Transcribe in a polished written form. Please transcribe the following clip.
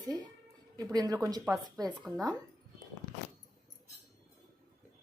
ఇప్పుడు ఇందులో కొంచెం పసుపు వేసుకుందాం.